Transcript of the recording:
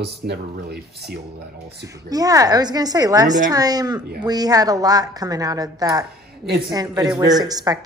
Those never really seal that all super great. Yeah, I was gonna say last time we had a lot coming out of that, but it was expected.